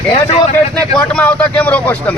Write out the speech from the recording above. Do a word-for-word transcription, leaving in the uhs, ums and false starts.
એડવોકેટને કોર્ટમાં આવતા કેમ રોકો છો તમે?